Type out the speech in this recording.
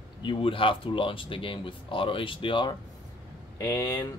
You would have to launch the game with AutoHDR. And